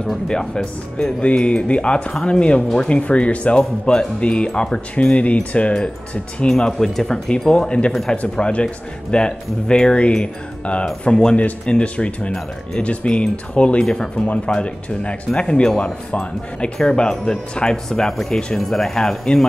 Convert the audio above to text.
Work at the office. The autonomy of working for yourself, but the opportunity to team up with different people and different types of projects that vary from one industry to another. It just being totally different from one project to the next, and that can be a lot of fun. I care about the types of applications that I have in my